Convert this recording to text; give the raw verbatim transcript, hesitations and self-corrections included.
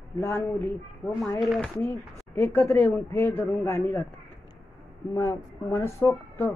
लहान मुली व माहेरवाशिणी एकत्र येऊन फेर धरून गाणी गातात. म मनसोक्त.